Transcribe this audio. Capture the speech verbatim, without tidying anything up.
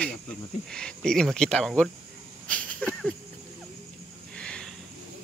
Di ni makita man gud.